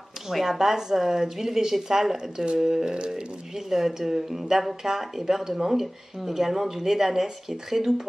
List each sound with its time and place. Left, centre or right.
0.3 s speech: centre; by 3.1 s right
3.5 s speech: centre